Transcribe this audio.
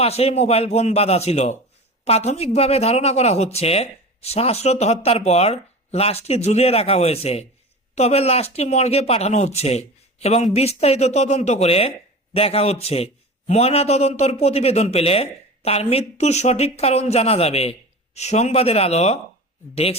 পাশেই mobile phone বাঁধা ছিল। প্রাথমিকভাবে ধারণা করা হচ্ছে শ্বাসরোধ হত্যার পর লাশটি ঝুলিয়ে রাখা হয়েছে। তবে লাশটি মর্গে পাঠানো হচ্ছে এবং বিস্তারিত তদন্ত করে দেখা হচ্ছে। ময়না তদন্তর প্রতিবেদন পেলে তার মৃত্যুর সঠিক কারণ জানা যাবে। সংবাদের আলো ডেস্ক।